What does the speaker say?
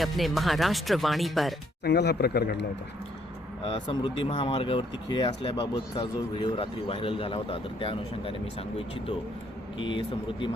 अपने महाराष्ट्र वाणी पर। सांगाल, हा प्रकार घडला होता? समृद्धी महामार्गावरती खिळे असल्याबाबतचा जो व्हिडिओ रात्री व्हायरल झाला होता, तर त्या अनुषंगाने मी सांगू इच्छितो की समृद्धी.